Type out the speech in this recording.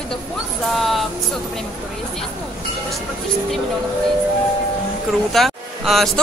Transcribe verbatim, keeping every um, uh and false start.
Доход за все то время, которое я здесь, ну, почти практически три миллиона рублей. Круто. А что